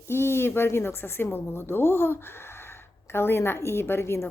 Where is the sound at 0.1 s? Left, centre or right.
Left.